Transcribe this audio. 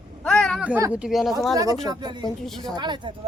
घरगुती बियाणाचा माल आहे, बघू शकता, 2560.